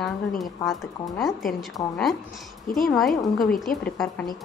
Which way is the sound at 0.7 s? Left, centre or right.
Centre.